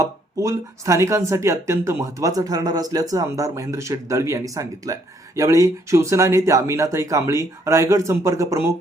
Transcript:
हा पूल स्थानिकांसाठी अत्यंत महत्त्वाचा ठरणार असल्याचं आमदार महेंद्र शेठ दळवी यांनी सांगितलंय. यावेळी शिवसेना नेत्या मीनाताई कांबळी, रायगड संपर्क प्रमुख.